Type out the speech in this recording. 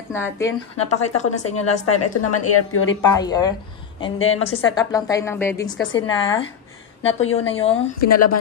Natin. Napakita ko na sa inyo last time. Ito naman air purifier. And then, magsiset up lang tayo ng beddings kasi na natuyo na yung pinalaban.